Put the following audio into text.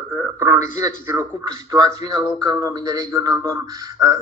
Proanalizirati celokupnu situaciju i na lokalnom i na regionalnom.